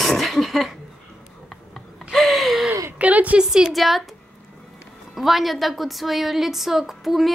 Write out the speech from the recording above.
Что ли? Короче, сидят. Ваня так вот свое лицо к пуме.